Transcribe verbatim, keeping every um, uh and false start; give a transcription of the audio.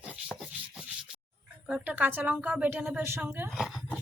কয়েকটা কাঁচা লঙ্কাও বেটে নেবে এর সঙ্গে।